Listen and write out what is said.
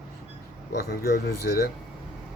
Bakın gördüğünüz üzere.